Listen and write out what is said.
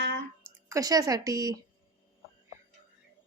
कशासाठी?